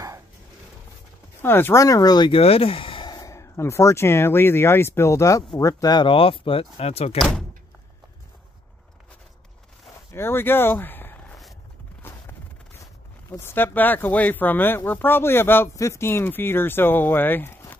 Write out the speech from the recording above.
Oh, it's running really good. Unfortunately, the ice buildup ripped that off, but that's okay. There we go. Let's step back away from it. We're probably about 15 feet or so away.